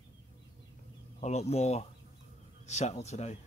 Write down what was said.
A lot more settled today.